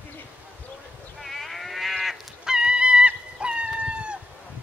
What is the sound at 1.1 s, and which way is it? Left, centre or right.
Sheep, centre.